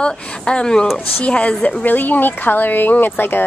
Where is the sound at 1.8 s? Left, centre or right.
Left.